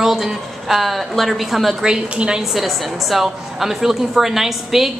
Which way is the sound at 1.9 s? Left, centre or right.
Centre.